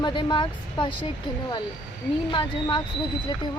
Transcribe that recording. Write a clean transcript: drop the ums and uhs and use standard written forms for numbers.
मध्ये मार्क्स 591 आले. मी माझे मार्क्स बघितले तेव्हा.